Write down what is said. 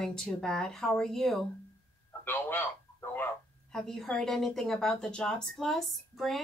Too bad. How are you? I'm doing well. Doing well. Have you heard anything about the JobsPlus grant?